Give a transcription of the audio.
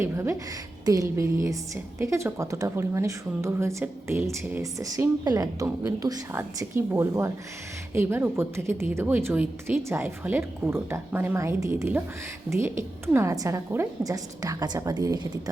এইভাবে তেল বেরিয়ে এসছে, দেখেছো কতটা পরিমাণে সুন্দর হয়েছে, তেল ছেড়ে এসছে, সিম্পল একদম, কিন্তু স্বাদ যে কী বলবো আর। এইবার উপর থেকে দিয়ে দেবো ওই জয়িত্রী জায়ফলের গুঁড়োটা, মানে মাই দিয়ে দিল, দিয়ে একটু নাড়াচাড়া করে জাস্ট ঢাকা চাপা দিয়ে রেখে দিতে।